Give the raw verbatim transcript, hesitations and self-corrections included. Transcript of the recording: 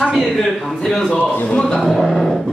삼 일을 밤새면서 한 번도 안 해요.